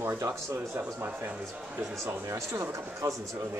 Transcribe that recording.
Duxler's, that was my family's business on there. I still have a couple of cousins who own the